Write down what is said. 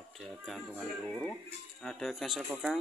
Ada gantungan peluru, ada cancel kokang.